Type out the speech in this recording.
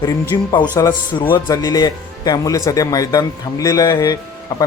रिमझिम पावसाला सुरुवात झालेली आहे, त्यामुळे सध्या मैदान थांबलेलं आहे. आपण.